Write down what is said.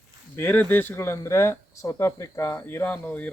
ಬೇರೆ ದೇಶಗಳಂದರೆ south Africa, Iran.